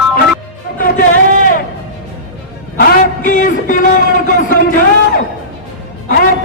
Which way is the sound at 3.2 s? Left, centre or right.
Left.